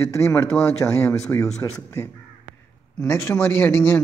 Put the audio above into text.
जितनी मरतबा चाहें हम इसको यूज़ कर सकते हैं। नेक्स्ट हमारी हेडिंग है।